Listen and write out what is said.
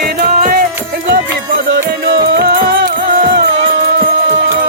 নয় গো বিপদ রেণু।